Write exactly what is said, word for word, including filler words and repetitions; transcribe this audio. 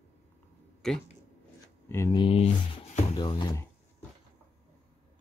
Oke, ini modelnya nih.